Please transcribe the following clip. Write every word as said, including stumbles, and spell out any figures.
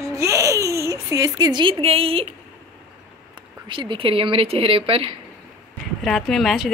ये C S के जीत गई, खुशी दिख रही है मेरे चेहरे पर। रात में मैच।